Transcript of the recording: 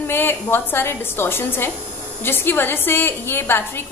में बहुत सारे डिस्टॉर्शंस हैं जिसकी वजह से ये बैटरी।